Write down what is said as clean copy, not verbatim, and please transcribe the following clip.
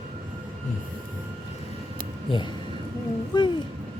นี่โอ้ย